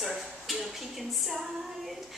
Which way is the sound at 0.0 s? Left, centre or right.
Centre.